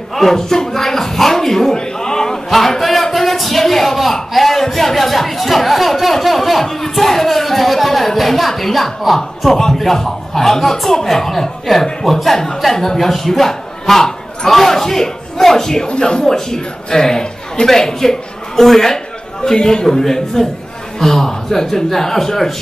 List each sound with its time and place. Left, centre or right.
0.1 s speech: centre
2.5 s a man's voice: centre
16.0 s speech: left
16.3 s a man's voice: centre